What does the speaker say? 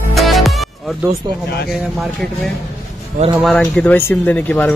और दोस्तों हम आ गए हैं मार्केट में और हमारा अंकित भाई सिम लेने के बारे में।